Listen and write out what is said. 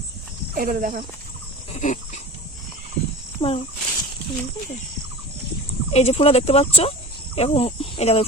এটা দেখা, এই যে ফুলটা দেখতে পাচ্ছ, এরকম এটা।